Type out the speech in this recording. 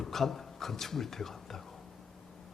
거룩한 건축물이 되어간다고.